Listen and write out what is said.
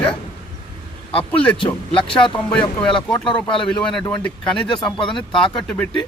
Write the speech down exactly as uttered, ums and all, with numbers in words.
అప్పులు తెచ్చావు. లక్షా తొంభై ఒక్క వేల కోట్ల రూపాయల విలువైనటువంటి ఖనిజ సంపదని తాకట్టు పెట్టి.